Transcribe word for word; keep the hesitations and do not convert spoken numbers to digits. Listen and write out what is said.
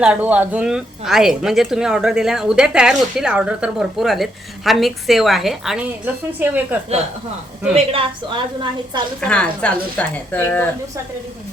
लाडू अजून आहे, म्हणजे तुम्ही ऑर्डर दिल्या, उद्या तयार होतील. ऑर्डर तर भरपूर आलेत. हा मिक्स सेव आहे आणि लसूण सेव एक असतो. हा, तो वेगळा असतो, अजून आहे, चालूच आहे. हा, चालूच आहे. तर एक दोन दिवसात रेडी.